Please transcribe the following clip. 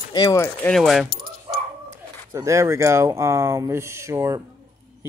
Anyway, so there we go. It's short.